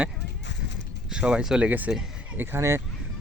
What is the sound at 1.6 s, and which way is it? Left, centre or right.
Speech, right.